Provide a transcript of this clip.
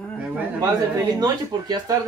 Pasen feliz noche porque ya es tarde.